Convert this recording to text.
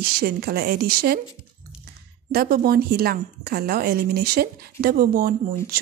Kalau addition, double bond hilang. Kalau elimination, double bond muncul.